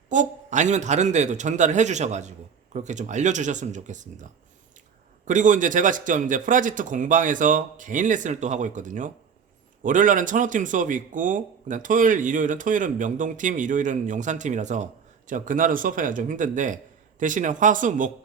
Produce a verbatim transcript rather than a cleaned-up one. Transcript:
꼭 아니면 다른 데에도 전달을 해주셔가지고 그렇게 좀 알려주셨으면 좋겠습니다. 그리고 이제 제가 직접 이제 프라지트 공방에서 개인 레슨을 또 하고 있거든요. 월요일 날은 천호팀 수업이 있고, 그다음 토요일, 일요일은 토요일은 명동팀, 일요일은 용산팀이라서 제가 그날은 수업하기가 좀 힘든데, 대신에 화수, 목.